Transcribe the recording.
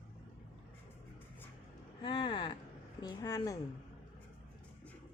5มี51